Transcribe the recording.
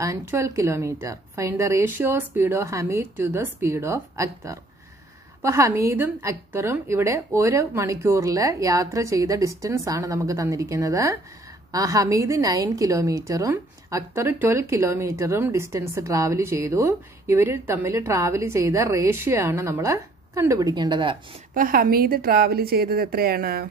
And 12 kilometre. Find the ratio of speed of Hameed to the speed of Akhtar. അപ്പോൾ ഹമീദും അക്തറും ഇവിടെ ഒരു മണിക്കൂറിൽ യാത്ര ചെയ്ത ഡിസ്റ്റൻസ് ആണ് നമുക്ക് തന്നിരിക്കുന്നത്. ഹമീദ് 9 കിലോമീറ്ററും അക്തർ 12 കിലോമീറ്ററും ഡിസ്റ്റൻസ് ട്രാവൽ ചെയ്തു. ഇവർ തമ്മിൽ ട്രാവൽ ചെയ്ത റേഷ്യോ ആണ് നമ്മൾ കണ്ടുപിടിക്കേണ്ടത്. അപ്പോൾ ഹമീദ് ട്രാവൽ ചെയ്തത് എത്രയാണ്?